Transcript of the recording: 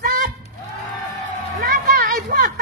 สัตว์ แล้วก็ไอ้พวก